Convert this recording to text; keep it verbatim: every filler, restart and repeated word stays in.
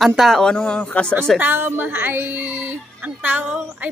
Ang tao, ano nga kas Ang tao mo ay ang tao ay.